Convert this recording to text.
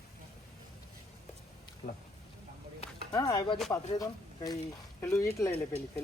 હા, આ બાજુ પાથરી દો ને. કઈ પેલું ઈટ લઈ લે પેલી.